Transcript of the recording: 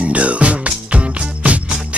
Window.